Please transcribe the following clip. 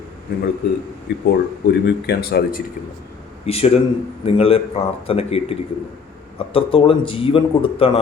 നിങ്ങൾക്ക് ഇപ്പോൾ ഒരുമിക്കാൻ സാധിച്ചിരിക്കുന്നു. ഈശ്വരൻ നിങ്ങളെ പ്രാർത്ഥന കേട്ടിരിക്കുന്നു. അത്രത്തോളം ജീവൻ കൊടുത്താണ്.